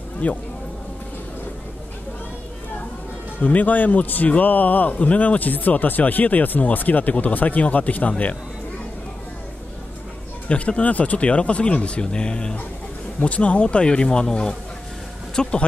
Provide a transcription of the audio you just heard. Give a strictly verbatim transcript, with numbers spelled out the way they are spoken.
よ。梅ヶ枝餅は、梅ヶ枝餅実は私は冷えたやつの方が好きだってことが最近分かってきたんで、焼きたてのやつはちょっと柔らかすぎるんですよね。餅の歯ごたえよりもあの、ちょっと。